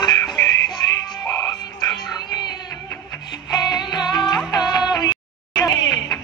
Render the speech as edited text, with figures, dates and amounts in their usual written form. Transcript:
And all.